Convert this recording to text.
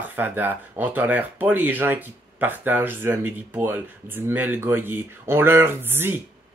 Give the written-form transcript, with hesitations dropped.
Farfadaas. On tolère pas les gens qui partagent du Amélie Paul, du Mel Goyer. On leur dit.